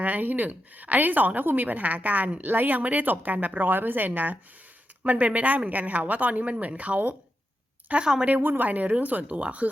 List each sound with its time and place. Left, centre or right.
0.0 s a woman's voice: right
8.0 s a woman's voice: centre
8.3 s a woman's voice: right